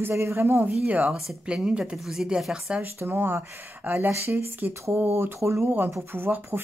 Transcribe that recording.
Vous avez vraiment envie, alors cette pleine lune va peut-être vous aider à faire ça, justement, à lâcher ce qui est trop, trop lourd pour pouvoir profiter.